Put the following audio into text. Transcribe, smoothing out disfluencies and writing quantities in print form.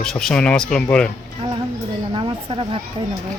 সবসময় নামাজ কালাম পড়েন? আলহামদুলিল্লাহ, নামাজ ছাড়া ভাত খাই না ভাই।